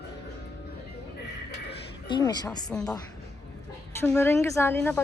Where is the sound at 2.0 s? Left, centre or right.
Centre.